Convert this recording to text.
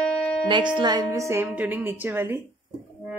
نیکسٹ لائن وی سیم ٹیوننگ نیچے والی۔